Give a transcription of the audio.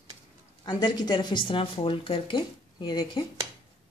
अंदर की तरफ इस तरह फोल्ड करके, ये देखें।